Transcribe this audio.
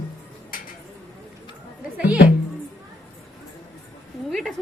இதை செய்ய உன் வீட்டை.